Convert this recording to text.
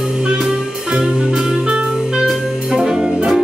(no speech)